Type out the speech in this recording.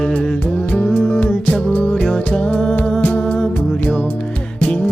들을 잡으려 잡으려.